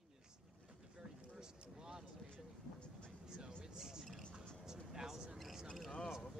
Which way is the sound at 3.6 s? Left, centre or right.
Centre.